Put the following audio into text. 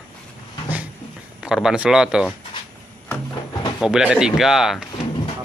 Korban slot tuh. Mobil ada 3.